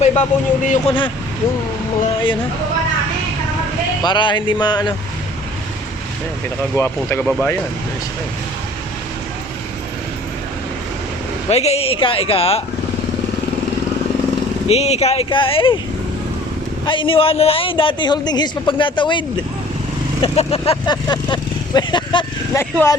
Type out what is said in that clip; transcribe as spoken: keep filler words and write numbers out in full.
Ibabaw niyo uli yung kon ha. Yung mga ayun ha. Para hindi maano. Ayan, pinakagwapong taga-babayan. Nice, ay. May ka iika ika. Iika ika eh. Ay, iniwanan na eh. Dati holding his pa pag natawid. Naiwanan.